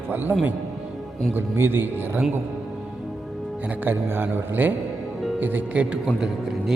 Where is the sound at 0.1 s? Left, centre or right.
Right.